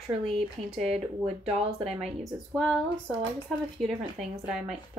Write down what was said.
Naturally painted wood dolls that I might use as well. So I just have a few different things that I might throw.